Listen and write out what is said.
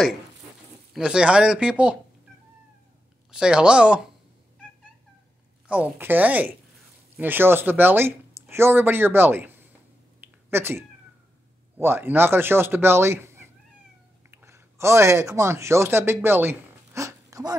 You gonna say hi to the people? Say hello. Okay. You gonna show us the belly? Show everybody your belly. Mitzi. What? You're not gonna show us the belly? Go ahead. Come on. Show us that big belly. Come on.